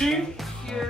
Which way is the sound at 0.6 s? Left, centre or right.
Centre.